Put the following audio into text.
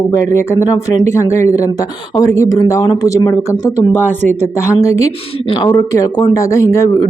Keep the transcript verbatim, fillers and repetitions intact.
ಹೋಗಬೇಡ್ರಿ. ಯಾಕಂದ್ರೆ ನಮ್ಮ ಫ್ರೆಂಡಿಗೆ ಹಂಗೆ ಹೇಳಿದ್ರಂತ, ಅವ್ರಿಗೆ ಬೃಂದಾವನ ಪೂಜೆ ಮಾಡ್ಬೇಕಂತ ತುಂಬ ಆಸೆ ಐತಂತ. ಹಾಗಾಗಿ ಅವರು ಕೇಳ್ಕೊಂಡಾಗ ಹಿಂಗೆ.